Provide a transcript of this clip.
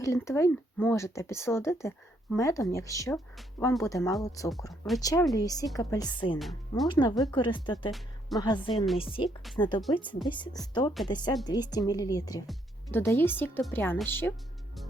Глінтвейн можете підсолодити медом, якщо вам буде мало цукру. Вичавлюю сік апельсина. Можна використати магазинний сік, знадобиться десь 150-200 мл. Додаю сік до прянощів.